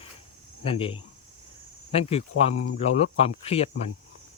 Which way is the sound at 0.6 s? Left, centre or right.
Centre.